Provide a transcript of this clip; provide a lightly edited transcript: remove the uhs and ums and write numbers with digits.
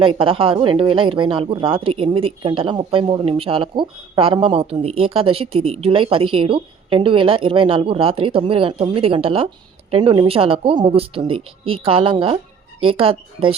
16, 2024 రాత్రి 8 గంటల 33 నిమిషాలకు ప్రారంభమవుతుంది. ఏకాదశి తిథి జూలై 17, 2024 రాత్రి 9 గంటల 2 నిమిషాలకు ముగుస్తుంది. ఈ కాలంగా ఏకాదశి.